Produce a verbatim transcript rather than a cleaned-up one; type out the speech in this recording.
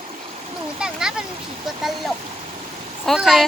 หนูแต่งหน้าเป็นผีตัวตลก โอเค